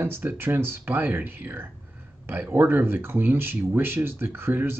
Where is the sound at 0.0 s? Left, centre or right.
Right.